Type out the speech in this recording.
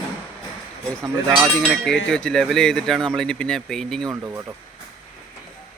നമ്മളിത് ആദ്യം ഇങ്ങനെ കയറ്റി വെച്ച് ലെവൽ ചെയ്തിട്ടാണ് നമ്മളിനി പിന്നെ പെയിൻറ്റിങ് കൊണ്ടുപോകും കേട്ടോ.